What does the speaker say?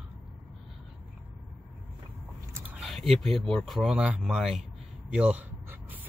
If it were Corona, my ill.